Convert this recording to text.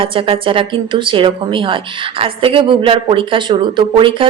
বাচ্চা কাচ্চারা কিন্তু সেরকমই হয়। আজ থেকে বুবলার পরীক্ষা শুরু, তো পরীক্ষা।